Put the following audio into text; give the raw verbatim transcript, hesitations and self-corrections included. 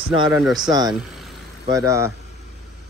It's not under sun, but uh,